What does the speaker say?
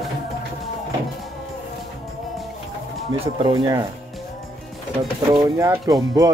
Ini setronya. Setronya dombo,